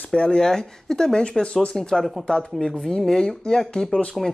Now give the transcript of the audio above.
PLR e também de pessoas que entraram em contato comigo via e-mail e aqui pelos comentários.